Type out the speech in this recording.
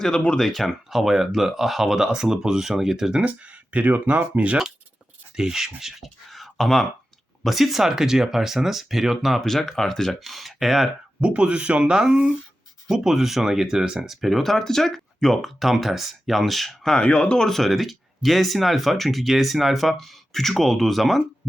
Ya da buradayken havada asılı pozisyona getirdiniz. Periyot ne yapmayacak? Değişmeyecek. Ama basit sarkacı yaparsanız periyot ne yapacak? Artacak. Eğer bu pozisyondan bu pozisyona getirirseniz periyot artacak. Yok, tam tersi. Yanlış. Ha yok, doğru söyledik. G sin alfa, çünkü G sin alfa küçük olduğu zaman.